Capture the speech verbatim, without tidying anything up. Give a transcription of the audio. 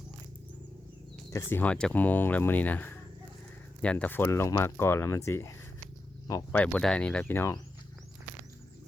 จักสิฮอดจักโมงแล้วมื้อนี้นะ ยันแต่ฝนลงมาก่อนแล้วมันสิ ออกไปบ่ได้นี่แหละพี่น้อง